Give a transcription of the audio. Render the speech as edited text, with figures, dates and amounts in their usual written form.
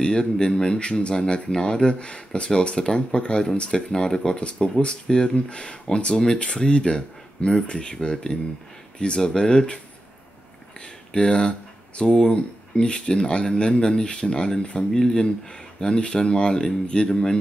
Erden den Menschen seiner Gnade, dass wir aus der Dankbarkeit uns der Gnade Gottes bewusst werden und somit Friede möglich wird in dieser Welt, der so nicht in allen Ländern, nicht in allen Familien, ja nicht einmal in jedem Menschen.